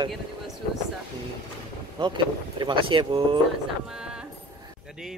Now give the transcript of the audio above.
Juga susah. Oke Bu, terima kasih ya Bu. Sama-sama. Jadi.